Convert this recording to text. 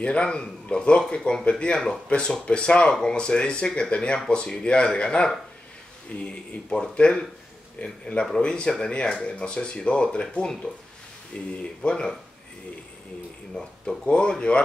Y eran los dos que competían, los pesos pesados, como se dice, que tenían posibilidades de ganar. Y Portel en la provincia tenía, no sé si 2 o 3 puntos. Y bueno, y nos tocó llevar.